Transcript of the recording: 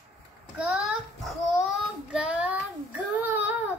क, ख, ग, घ.